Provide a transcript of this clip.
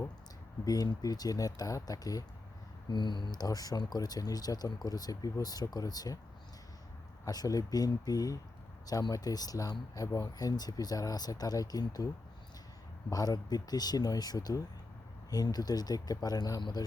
বিএনপির যে নেতা তাকে ধর্ষণ করেছে, নির্যাতন করেছে, বিবস্ত্র করেছে। আসলে বিএনপি, জামায়াতে ইসলাম এবং এনসিপি যারা আছে তারাই কিন্তু ভারত বিদ্বেষী নয়, শুধু হিন্দুদের দেখতে পারে না। আমাদের।